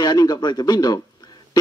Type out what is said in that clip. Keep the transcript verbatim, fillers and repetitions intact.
Aning gaproi te bindo.